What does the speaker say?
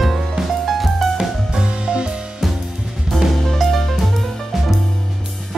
(no speech)